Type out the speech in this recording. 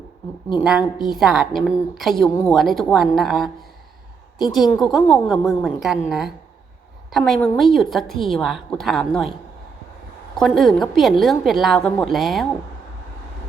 นี่นางปีศาจเนี่ยมันขยุมหัวได้ทุกวันนะคะ จริงๆ กูก็งงกับมึงเหมือนกันนะ ทำไมมึงไม่หยุดสักทีวะ กูถามหน่อย คนอื่นก็เปลี่ยนเรื่องเปลี่ยนราวกันหมดแล้ว